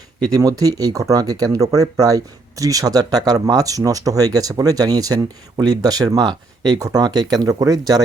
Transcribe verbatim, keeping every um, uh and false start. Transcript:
ইতিমধ্যেই এই ঘটনাকে কেন্দ্র করে প্রায় ত্রিশ হাজার টাকার মাছ নষ্ট হয়ে গেছে বলে জানিয়েছেন অলিপ দাসের মা। এই ঘটনাকে কেন্দ্র করে যারা।